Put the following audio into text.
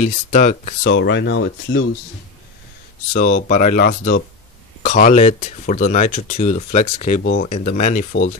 Stuck, so right now it's loose. So, but I lost the collet for the nitro tube, the flex cable, and the manifold.